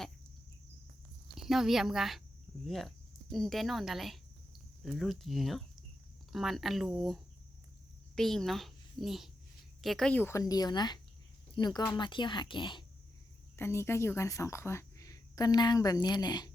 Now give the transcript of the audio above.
เนาะเวียมกะ เวีย แต่นอนอะไร รู้ดีเนาะ มันอลูปิ้งเนาะนี่ แกก็อยู่คนเดียวนะ หนูก็มาเที่ยวหาแก ตอนนี้ก็อยู่กันสองคน ก็นั่งแบบเนี้ยแหละ